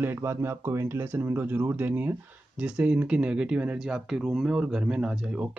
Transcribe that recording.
Late बाद में आपको वेंटिलेशन विंडो ज़रूर देनी है, जिससे इनकी नेगेटिव एनर्जी आपके रूम में और घर में ना जाए। ओके।